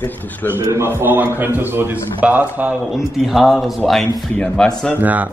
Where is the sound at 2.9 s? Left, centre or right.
Centre.